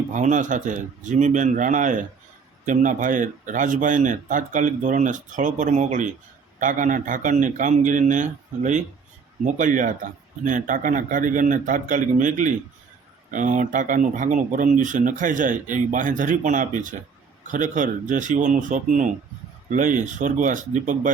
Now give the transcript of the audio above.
ભાવના સાથે જીમીબેન રાણાએ તેમના ભાઈ રાજભાઈને તાત્કાલિક ધોરણે સ્થળ પર મોકલી ટાંકાના ઢાંકણની કામગીરીને લઈ મોકલ્યા હતા અને ટાંકાના કારીગરને તાત્કાલિક મોકલી ટાંકાનું ઢાંકણું પરમ દિવસે નખાઈ જાય એવી બાંહેધરી પણ આપી છે. ખરેખર જે શિવોનું સ્વપ્ન લઈ સ્વર્ગવાસ દીપકભાઈ.